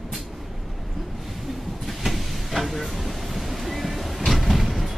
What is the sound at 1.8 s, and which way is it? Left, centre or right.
Vehicle, centre.